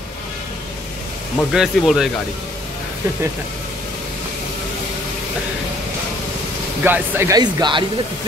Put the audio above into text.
मगर ऐसी बोल रहे गाड़ी। गाइस गाड़ी में कितनी।